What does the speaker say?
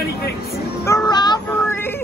The robbery!